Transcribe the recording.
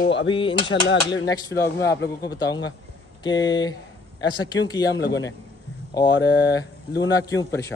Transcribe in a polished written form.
तो अभी इंशाल्लाह अगले नेक्स्ट व्लॉग में आप लोगों को बताऊंगा कि ऐसा क्यों किया हम लोगों ने और लूना क्यों परेशान।